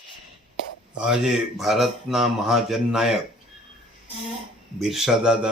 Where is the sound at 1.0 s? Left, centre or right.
Centre.